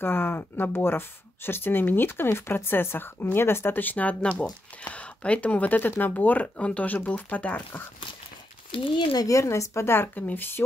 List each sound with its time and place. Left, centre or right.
0.0 s speech: left
9.2 s speech: left
9.9 s speech: left